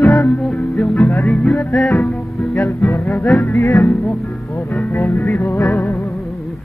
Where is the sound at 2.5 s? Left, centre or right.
Left.